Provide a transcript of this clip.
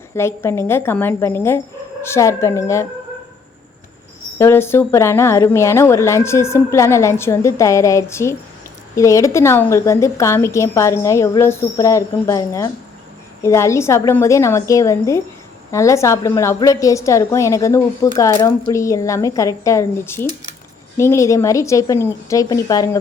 Like பண்ணுங்கள், comment பண்ணுங்கள், share பண்ணுங்கள். எவ்வளோ சூப்பரான அருமையான ஒரு லஞ்சு, சிம்பிளான லஞ்ச் வந்து தயாராகிடுச்சு. இதை எடுத்து நான் உங்களுக்கு வந்து காமிக்கேன் பாருங்கள், எவ்வளோ சூப்பராக இருக்குன்னு பாருங்கள். இதை அள்ளி சாப்பிடும் போதே நமக்கே வந்து நல்லா சாப்பிட முடியல, அவ்வளோ டேஸ்ட்டாக இருக்கும். எனக்கு வந்து உப்பு, காரம், புளி எல்லாமே கரெக்டாக இருந்துச்சு. நீங்களும் இதே மாதிரி ட்ரை பண்ணி பாருங்கள்.